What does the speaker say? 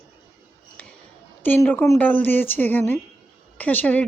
তিন রকম ডাল দিয়েছি এখানে, খেসারি।